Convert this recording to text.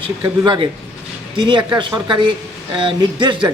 শিক্ষা বিভাগের, তিনি একটা সরকারি নির্দেশ দেন।